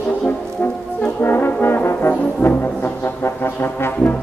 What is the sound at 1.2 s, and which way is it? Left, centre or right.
Brass instrument, left.